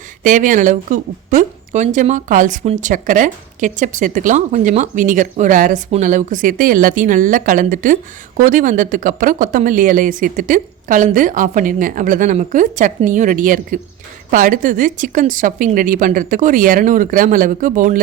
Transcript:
தேவையான அளவுக்கு உப்பு, கொஞ்சமாக 1/4 ஸ்பூன் சர்க்கரை, கெச்சப் சேர்த்துக்கலாம். கொஞ்சமாக வினிகர் ஒரு அரை ஸ்பூன் அளவுக்கு சேர்த்து எல்லாத்தையும் நல்லா கலந்துட்டு கொதி வந்ததுக்கப்புறம் கொத்தமல்லி இலையை சேர்த்துட்டு கலந்து ஆஃப் பண்ணிடுங்க. அவ்வளோதான், நமக்கு சட்னியும் ரெடியாக இருக்குது. இப்போ அடுத்தது chicken stuffing ready பண்ணுறதுக்கு ஒரு 200 கிராம் அளவுக்கு போன்லெஸ்.